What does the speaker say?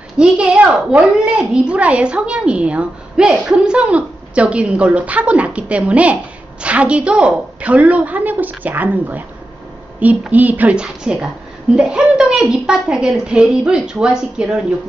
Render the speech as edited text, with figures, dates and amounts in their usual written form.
이게요, 원래 리브라의 성향이에요. 왜? 금성적인 걸로 타고났기 때문에 자기도 별로 화내고 싶지 않은 거야. 이 별 자체가. 근데 행동의 밑바닥에는 대립을 조화시키려는 욕구.